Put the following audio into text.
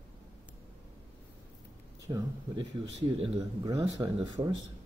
Yeah, but if you see it in the grass or in the forest,